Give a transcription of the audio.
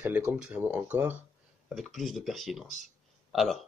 يخليكم تفهموا encore avec plus de pertinence. Alors.